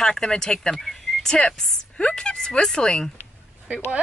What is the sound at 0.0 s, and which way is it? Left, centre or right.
Speech, centre.